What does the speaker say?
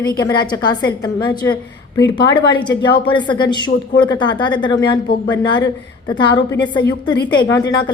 Camera ચકાસેલ તેમજ ભીડભાડવાળી જગ્યાઓ પર સઘન શોધખોળ કરતા હતા. તે દરમિયાન ભોગ બનનાર તથા આરોપીને સંયુક્ત રીતે ગણતરીના